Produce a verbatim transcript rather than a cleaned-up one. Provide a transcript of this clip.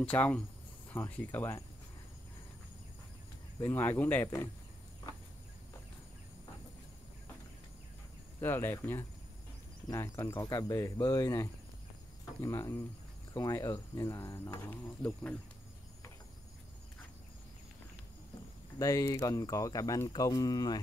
Trong thì các bạn, bên ngoài cũng đẹp đấy, rất là đẹp nhá. Này còn có cả bể bơi này, nhưng mà không ai ở nên là nó đục nữa. Đây còn có cả ban công này.